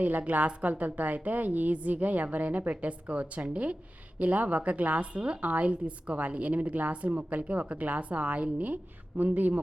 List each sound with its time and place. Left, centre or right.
0.0 s a woman's voice: right